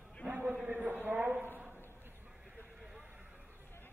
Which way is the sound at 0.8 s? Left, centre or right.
Right.